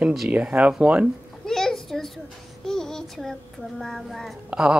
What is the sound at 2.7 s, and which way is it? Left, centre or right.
Child singing, centre.